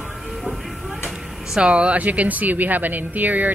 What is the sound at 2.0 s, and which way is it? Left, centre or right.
Speech, right.